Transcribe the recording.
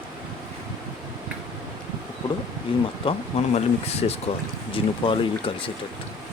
ఇప్పుడు ఇది మొత్తం మనం మళ్ళీ మిక్స్ చేసుకోవాలి, జున్ను పాలు ఇవి కలిసేటట్టు.